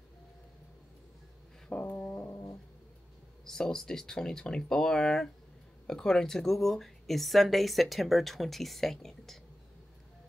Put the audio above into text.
Fall solstice 2024, according to Google, is Sunday, September 22nd.